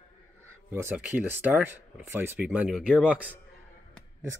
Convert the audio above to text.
We also have keyless start with a 5-speed manual gearbox. This